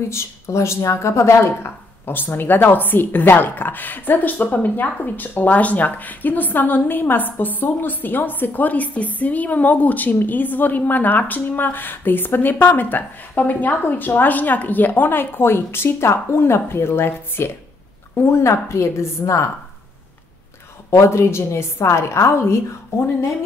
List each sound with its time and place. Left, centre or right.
0.1 s a woman's voice: left
20.9 s a woman's voice: left